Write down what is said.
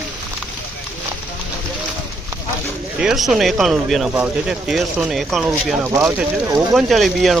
1391 રૂપિયાના ભાવ છે. 1391 રૂપિયાના ભાવ છે. 39 બિયારણ.